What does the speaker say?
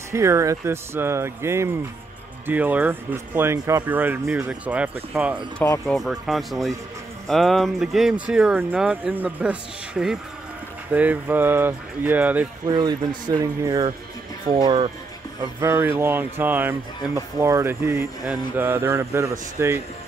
Here at this game dealer who's playing copyrighted music, so I have to talk over it constantly. The games here are not in the best shape. They've clearly been sitting here for a very long time in the Florida heat, and they're in a bit of a state.